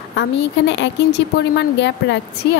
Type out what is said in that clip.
আমি এখানে 1 ইঞ্চি পরিমাণ গ্যাপ রাখছি।